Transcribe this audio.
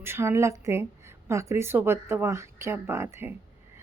छान लागते भाकरीसोबत तर वाह क्या बात है.